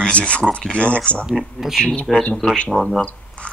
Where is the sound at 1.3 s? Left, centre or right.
Centre.